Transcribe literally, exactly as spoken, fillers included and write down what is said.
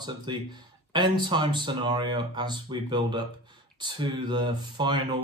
Of the end time scenario as we build up to the final.